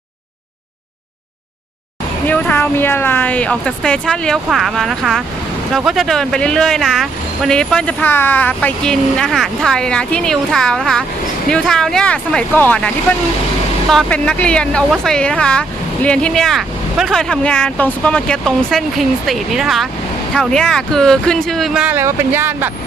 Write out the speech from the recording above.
นิวทาวน์มีอะไรออกจาก station เลี้ยวขวามานะคะ เราก็จะเดินไปเรื่อยๆนะ วันนี้เปิ้ลจะพาไปกินอาหารไทยนะที่นิวทาวน์นะคะ นิวทาวน์เนี่ยสมัยก่อนนะที่เปิ้ลตอนเป็นนักเรียน overseas นะคะ เรียนที่เนี่ยเปิ้ลเคยทำงานตรงซูเปอร์มาร์เก็ตตรงเส้นคิงสตรีทนี้นะคะ แถวเนี้ยคือขึ้นชื่อมากเลยว่าเป็นย่านแบบ